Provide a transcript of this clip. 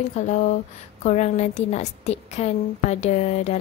Kalau korang nanti nak stickkan pada.